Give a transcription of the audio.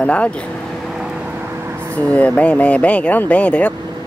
Onagre. C'est bien, bien, bien grande, bien droite.